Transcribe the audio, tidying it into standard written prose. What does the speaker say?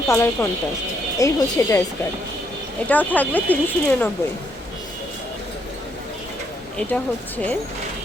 Colour contrast. এই হচ্ছে এটা স্কার্ট, এটাও থাকবে 399। এটা হচ্ছে।